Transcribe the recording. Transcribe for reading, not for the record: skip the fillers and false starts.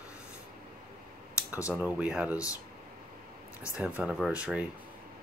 Because I know we had his 10th anniversary.